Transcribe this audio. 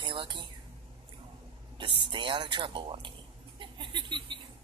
Okay, Lucky? Just stay out of trouble, Lucky.